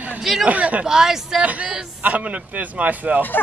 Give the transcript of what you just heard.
Do you know what a bicep is? I'm going to piss myself.